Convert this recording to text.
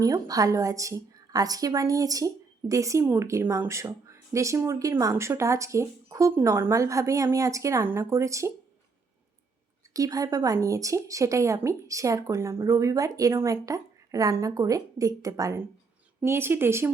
আমিও ভালো আছি। আজকে বানিয়েছি দেশি মুরগির মাংস। দেশি মুরগির মাংসটা আজকে খুব নর্মালভাবেই আমি আজকে রান্না করেছি। কীভাবে বানিয়েছি সেটাই আমি শেয়ার করলাম। রবিবার এরম একটা রান্না করে দেখতে পারেন। নিয়েছি দেশি।